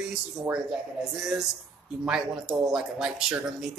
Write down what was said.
You can wear the jacket as is. You might want to throw like a light shirt underneath.